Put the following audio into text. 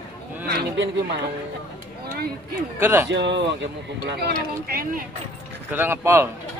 Sing mimpin kuwi mau. Ora iki. Seger. Yo, wong kemu kumpulan. Iki ora wong kene. Seger ngepol.